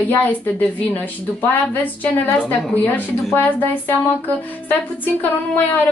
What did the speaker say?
Ea este de vină și după aia vezi scenele astea cu el și după aia îți dai seama că stai puțin că nu mai are.